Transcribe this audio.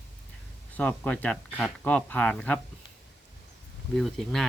ชอบก็จัดขัดก็ผ่านครับ วิวเถียงหน้า